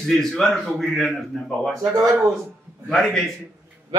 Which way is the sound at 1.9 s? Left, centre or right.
Right.